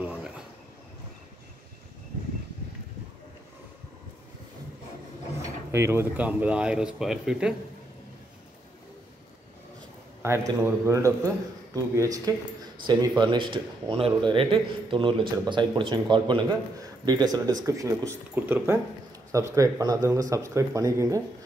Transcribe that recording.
வாங்க. 20க்கு 50, 1000 square feet, 1100 built up, 2 BHK, semi furnished. ஓனரோட rate 90 லட்சம் ரூபாய். சைட் பிடிச்சவங்க கால் பண்ணுங்கள். டீட்டெயில்ஸ் எல்லாம் டிஸ்கிரிப்ஷனில் கொடுத்துருப்பேன். சப்ஸ்கிரைப் பண்ணாதவங்க சப்ஸ்கிரைப் பண்ணிக்கோங்க.